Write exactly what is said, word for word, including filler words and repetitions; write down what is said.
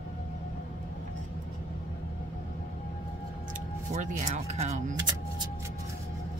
For the outcome.